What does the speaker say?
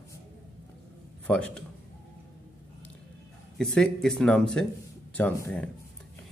First, इसे इस नाम से जानते हैं।